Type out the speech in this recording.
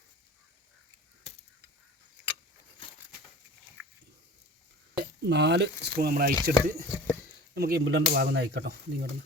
4 screw നമ്മൾ അയച്ചെടുത്ത് നമുക്ക് ഇമ്പിള്ളറിന്റെ ഭാഗം ഒന്ന് അയക്കട്ടോ. ഇങ്ങോട്ട്.